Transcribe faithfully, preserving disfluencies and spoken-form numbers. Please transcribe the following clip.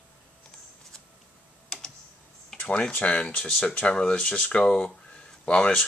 twenty ten to September. Let's just go, well, I'm just